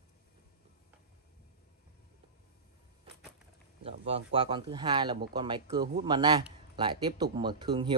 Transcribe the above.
Dạ vâng, qua con thứ hai là một con máy cưa Husqvarna, lại tiếp tục một thương hiệu.